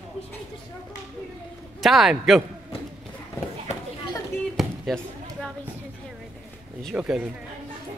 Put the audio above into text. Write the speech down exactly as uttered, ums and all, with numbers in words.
Time, go. Yes. Robbie's his hair right there. He's your cousin.